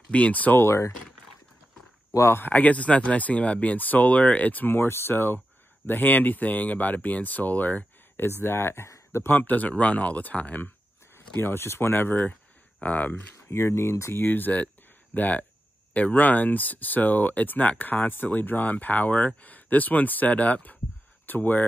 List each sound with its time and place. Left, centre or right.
0.1 s speech: left
0.6 s speech: left
2.3 s speech: left
8.5 s speech: left
9.3 s speech: left
11.1 s speech: left
13.5 s speech: left
14.2 s speech: left